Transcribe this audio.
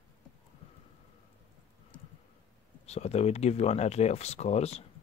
So they will give you an array of scores.